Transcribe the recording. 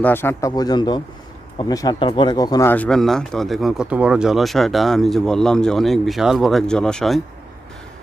7টা পর্যন্ত। আপনি 7টার পরে কখনো আসবেন না। তো দেখুন কত বড় জলাশয়টা, আমি যে বললাম যে অনেক বিশাল বড় এক জলাশয়।